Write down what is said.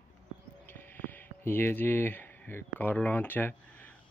ये जी car launch है।